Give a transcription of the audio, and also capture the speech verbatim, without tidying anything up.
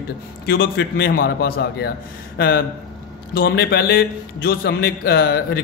Cubic feet में हमारे पास आ गया। तो हमने पहले जो हमने।